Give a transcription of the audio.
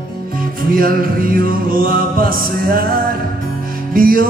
Fui al río a pasear, vi.